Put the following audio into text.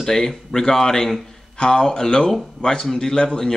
Today regarding how a low vitamin D level in your